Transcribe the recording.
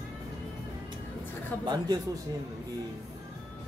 자, 가보자. 만개 쏘신 우리.